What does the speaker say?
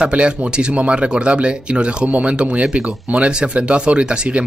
Esta pelea es muchísimo más recordable y nos dejó un momento muy épico. Monet se enfrentó a Zoro y Tashigi en